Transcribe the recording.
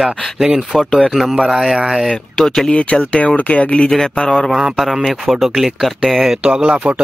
लेकिन फोटो एक नंबर आया है। तो चलिए चलते हैं उड़ के अगली जगह पर और वहां पर हम एक फोटो क्लिक करते हैं। तो अगला फोटो।